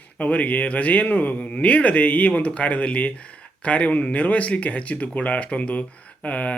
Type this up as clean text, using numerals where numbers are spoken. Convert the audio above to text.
ಅವರಿಗೆ ರಜೆಯನ್ನು ನೀಡದೆ ಈ ಒಂದು ಕಾರ್ಯವನ್ನು ನಿರ್ವಹಿಸಲಿಕ್ಕೆ ಹಚ್ಚಿದ್ದು ಕೂಡ ಅಷ್ಟೊಂದು.